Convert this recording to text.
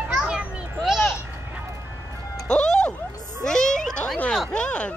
Oh, see? Oh my God.